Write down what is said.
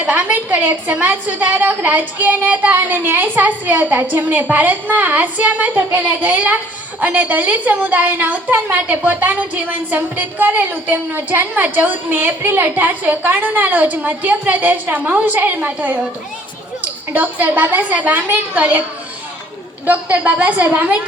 આંબેડકર એક સમાજ સુધારક, રાજકીય નેતા અને ન્યાયશાસ્ત્રી હતા, જેમણે ભારતમાં હાંસિયામાં ધકેલાઈ ગયેલા અને દલિત સમુદાયના ઉત્થાન માટે પોતાનું જીવન સમર્પિત કરેલું. તેમનો જન્મ 14મી એપ્રિલ 1891ના રોજ મધ્યપ્રદેશના મહુ શહેરમાં થયો હતો. ડૉક્ટર બાબા સાહેબ આંબેડકર.